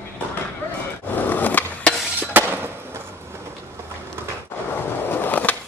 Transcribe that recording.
(no speech)